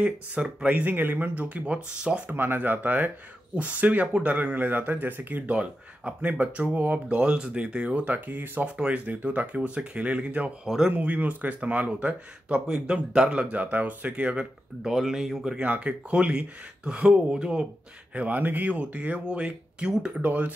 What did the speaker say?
Surprising element जो कि बहुत सॉफ्ट माना जाता है उससे भी आपको डर लगने लग जाता है, जैसे कि डॉल। अपने बच्चों को आप डॉल्स देते हो ताकि सॉफ्ट टॉयज देते हो ताकि वो उससे खेले, लेकिन जब हॉरर मूवी में उसका इस्तेमाल होता है तो आपको एकदम डर लग जाता है उससे कि अगर डॉल ने यूं करके आंखें खोली तो वो जो हैवानगी होती है वो एक क्यूट डॉल।